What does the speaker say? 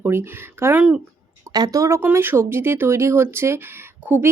করি, কারণ এত রকমের সবজি দিয়ে তৈরি হচ্ছে খুবই।